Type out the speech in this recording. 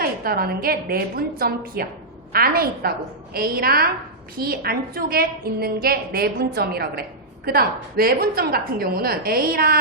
있다라는 게 내분점 P야. 안에 있다고. A랑 B 안쪽에 있는 게 내분점이라 그래. 그 다음 외분점 같은 경우는 A랑